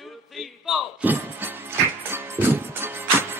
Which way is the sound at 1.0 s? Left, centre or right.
Right.